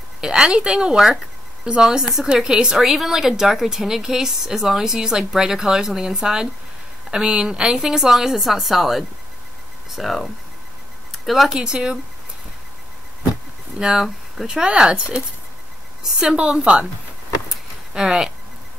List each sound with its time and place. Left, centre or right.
0.2 s a woman's voice: centre
11.1 s a sound: centre
11.5 s a woman's voice: centre
13.7 s a woman's voice: centre
17.9 s a woman's voice: centre